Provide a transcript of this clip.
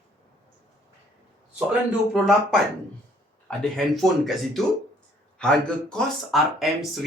Soalan 28. Ada handphone kat situ. Harga kos RM.